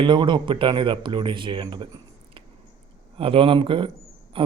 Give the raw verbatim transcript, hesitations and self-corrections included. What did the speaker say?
കൂടെ ഒപ്പിട്ടാണ് ഇത് അപ്ലോഡ് ചെയ്യേണ്ടത്. അതോ നമുക്ക്.